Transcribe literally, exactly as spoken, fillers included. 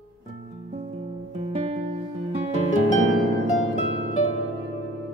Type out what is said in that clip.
(no speech)